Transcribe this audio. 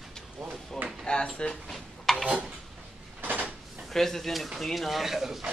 Acid. Chris is gonna clean up.